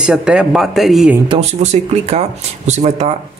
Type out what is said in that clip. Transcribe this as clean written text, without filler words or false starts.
Até bateria. Então, se você clicar, você vai estar